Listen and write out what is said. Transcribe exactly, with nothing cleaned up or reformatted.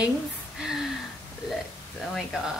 Look, oh my god.